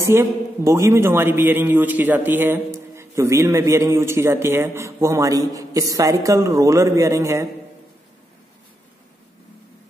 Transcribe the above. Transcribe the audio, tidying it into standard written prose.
ICF bogie में जो हमारी बियरिंग यूज की जाती है, जो व्हील में बियरिंग यूज की जाती है, वो हमारी spherical roller bearing है।